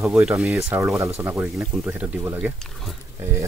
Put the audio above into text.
হ'ব, এইটো আমি ছাৰৰ লগত আলোচনা কৰি কিনে কোনটো হেডত দিব লাগে।